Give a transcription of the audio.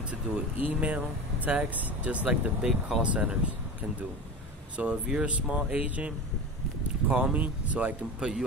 To do email, text, just like the big call centers can do. So if you're a small agent, call me so I can put you